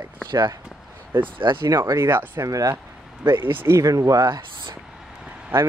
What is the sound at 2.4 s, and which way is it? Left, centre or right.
Speech, right.